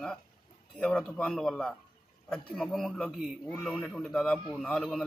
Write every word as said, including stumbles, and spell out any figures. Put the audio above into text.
తీవ్ర తుఫాన్ల వల్ల ప్రతి మగ్గంగుంట్లోకి ఊర్లో ఉన్నటువంటి దాదాపు నాలుగు వందల.